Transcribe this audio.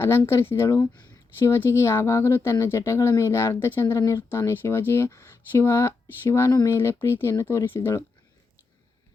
ಅಲಂಕರಿಸಿದಳು. ಶಿವಜಿಗೆ ಯಾವಾಗಲೂ ತನ್ನ ಜಟಗಳ ಮೇಲೆ ಅರ್ಧ ಚಂದ್ರನಿರುತ್ತಾನೆ. ಶಿವನು ಮೇಲೆ ಪ್ರೀತಿಯನ್ನು ತೋರಿಸಿದಳು.